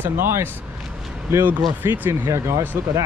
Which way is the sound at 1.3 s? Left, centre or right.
Right.